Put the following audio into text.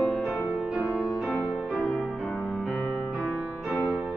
(no speech)